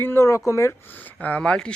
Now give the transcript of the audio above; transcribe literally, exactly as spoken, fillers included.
বিভিন্ন রকমের মাল্টি।